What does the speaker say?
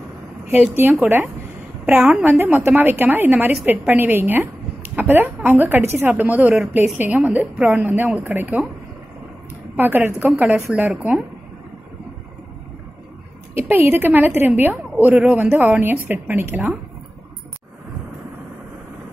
ஹெல்த்தியும் கூட. ப்ரான் வந்து மொத்தமாக வைக்காமல் இந்த மாதிரி ஸ்ப்ரெட் பண்ணி வைங்க. அப்போ தான் அவங்க கடித்து சாப்பிடும்போது ஒரு ஒரு பிளேஸ்லேயும் வந்து ப்ரான் வந்து அவங்களுக்கு கிடைக்கும். பார்க்குறதுக்கும் கலர்ஃபுல்லாக இருக்கும். இப்போ இதுக்கு மேலே திரும்பியும் ஒரு ரோ வந்து ஆனியன் ஸ்ப்ரெட் பண்ணிக்கலாம்.